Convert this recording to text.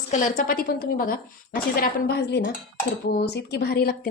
Colour चपाती पण तुम्ही बघा, अशी जर आपण भाजली ना खरपूस, इतकी भारी लागते.